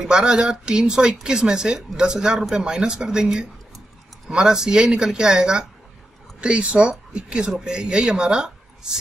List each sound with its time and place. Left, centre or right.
0.0 s speech: centre